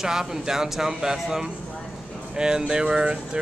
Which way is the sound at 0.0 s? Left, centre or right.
Centre.